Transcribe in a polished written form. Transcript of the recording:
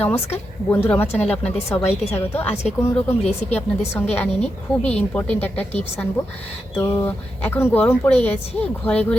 নমস্কার বন্ধুরা, আমার চ্যানেলে আপনাদের সবাইকে স্বাগত। আজকে কোনো রকম রেসিপি আপনাদের সঙ্গে আনিনি, খুবই ইম্পর্টেন্ট একটা টিপস আনবো। তো এখন গরম পড়ে গেছে, ঘরে ঘরে।